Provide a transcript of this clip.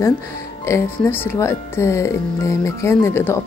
في نفس الوقت المكان الإضاءة.